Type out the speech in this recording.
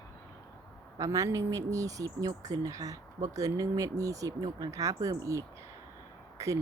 ประมาณ1เมตร20ยกขึ้นนะคะบ่เกิน1เมตร20ยกหลังคาเพิ่มอีก ขึ้น